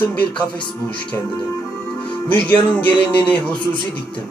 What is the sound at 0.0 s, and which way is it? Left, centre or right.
Speech, centre.